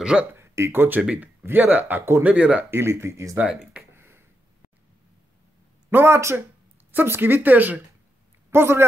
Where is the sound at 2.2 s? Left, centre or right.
Centre.